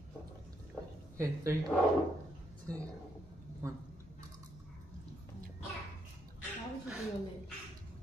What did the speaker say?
Okay, 3, 2, 1. Why would you do your lips?